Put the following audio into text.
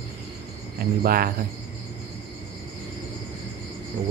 23 thôi.